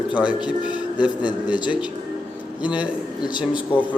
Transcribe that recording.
Mütakip defnedilecek. Yine ilçemiz kuaför.